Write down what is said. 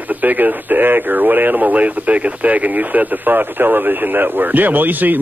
The biggest egg, or what animal lays the biggest egg, and you said the Fox Television Network. Yeah, well, you see,